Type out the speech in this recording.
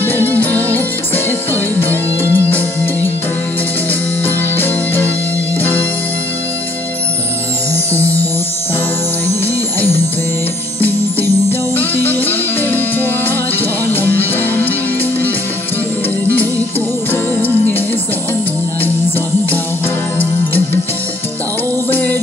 Bên nhau sẽ khơi buồn một ngày về. Và cùng một tàu ấy anh về, nhưng tìm đâu tiếng đêm qua cho lòng ấm, để mây cô đơn nghe rõ làn giòn vào hồn. Tàu về.